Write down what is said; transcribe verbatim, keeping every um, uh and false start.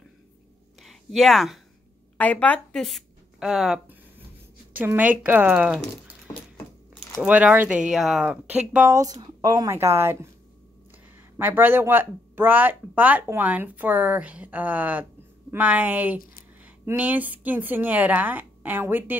Yeah, I bought this uh, to make, uh, what are they? Uh, cake balls. Oh my God. My brother what brought bought one for uh, my niece quinceañera, and we did.